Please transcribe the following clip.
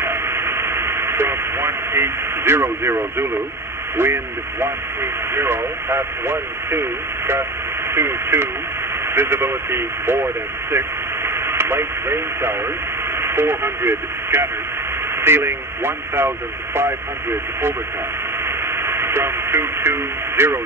From 1800 Zulu, wind 180 at 12, gust 22, visibility more than 6, light rain showers, 400 scattered, ceiling 1,500 overcast. From 220.